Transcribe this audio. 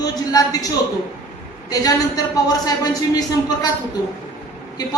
जिल्हाध्यक्ष होतो. त्याच्यानंतर पवार साहेबांशी मी संपर्कात होतो की.